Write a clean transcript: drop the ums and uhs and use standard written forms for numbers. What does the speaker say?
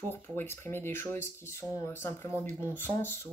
Pour exprimer des choses qui sont simplement du bon sens.